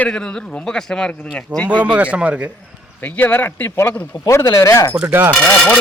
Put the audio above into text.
எடுக்கிறது வந்து ரொம்ப கஷ்டமா இருக்குதுங்க. ரொம்ப ரொம்ப கஷ்டமா இருக்கு. வெய்ய வேற அட்டி பொழக்குது. போடு தலைவரே. போட்டுட்டா? போடு.